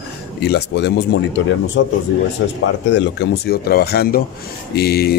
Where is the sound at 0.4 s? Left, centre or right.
Left.